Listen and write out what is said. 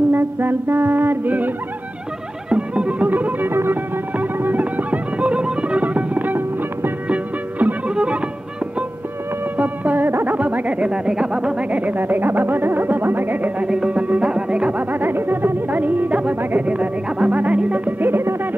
Sandari.